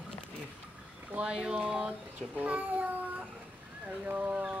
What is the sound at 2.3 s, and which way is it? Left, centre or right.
Speech, right.